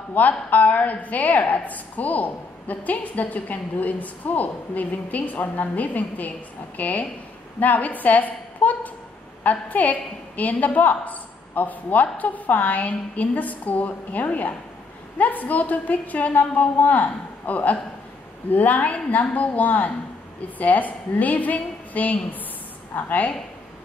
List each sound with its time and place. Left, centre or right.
0.2 s a woman's voice: left